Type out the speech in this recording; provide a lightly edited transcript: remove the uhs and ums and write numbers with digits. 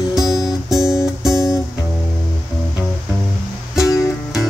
(no speech)